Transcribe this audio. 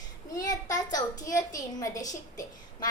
मी इयत्ता चौथी 3मध्ये शिकते.